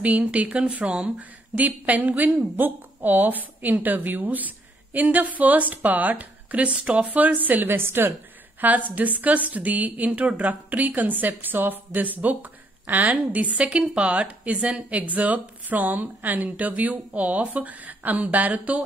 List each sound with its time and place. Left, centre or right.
0.0 s a woman's voice: right
7.7 s a woman's voice: right
8.5 s a woman's voice: right